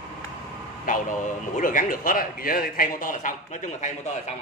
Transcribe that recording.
Đầu đồ mũi rồi gắn được hết á, thay motor là xong, nói chung là thay motor là xong.